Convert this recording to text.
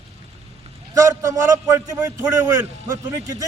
तर तुम्हाला पळती बाई थोडे होईल. मग तुम्ही किती?